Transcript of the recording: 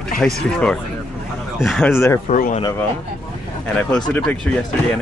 Twice before. I was there for one of them, and I posted a picture yesterday and